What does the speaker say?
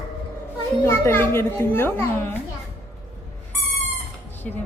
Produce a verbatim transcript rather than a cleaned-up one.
She not telling anything, no? She.